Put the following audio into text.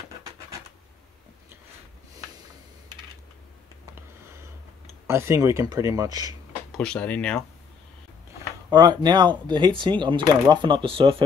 I think we can pretty much push that in now. Alright, now the heatsink, I'm just going to roughen up the surface.